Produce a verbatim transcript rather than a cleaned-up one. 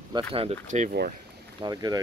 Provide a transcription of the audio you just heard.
Left-handed Tavor, not a good idea.